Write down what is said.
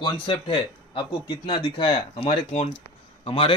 Concept है, आपको कितना दिखाया हमारे।